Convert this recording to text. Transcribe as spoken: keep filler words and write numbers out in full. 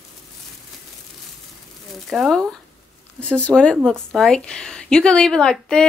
There we go. This is what it looks like. You can leave it like this.